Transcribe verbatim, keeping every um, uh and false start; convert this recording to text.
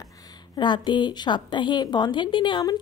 রাতে, সপ্তাহে, বন্ধের দিনে এমন।